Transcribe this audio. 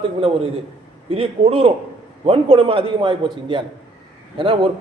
ஒரு இது பெரிய கொடூரம், வன்கொடுமை அதிகமாகி போச்சு இந்தியாவில். ஏன்னா ஒரு